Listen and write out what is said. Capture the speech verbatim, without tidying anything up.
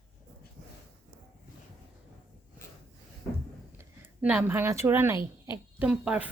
না, ভাঙাচোরা নাই, একদম পারফেক্ট।